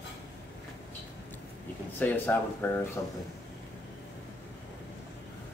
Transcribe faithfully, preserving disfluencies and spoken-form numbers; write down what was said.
You can say a silent prayer or something.